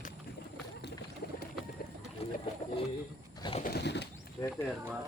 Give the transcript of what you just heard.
Ito yung ating sweater, mga.